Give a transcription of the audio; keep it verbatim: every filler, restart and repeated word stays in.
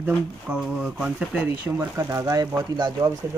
एकदम कॉन्सेप्ट है, रेशम वर्क का धागा है, बहुत ही लाजवाब। इसका जो।